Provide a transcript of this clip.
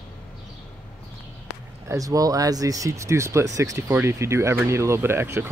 As well as these seats do split 60-40 if you do ever need a little bit of extra